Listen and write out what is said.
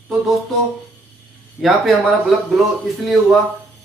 तो दोस्तों यहाँ पे हमारा बल्ब ग्लो इसलिए हुआ।